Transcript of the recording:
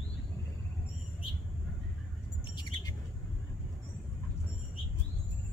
(no speech)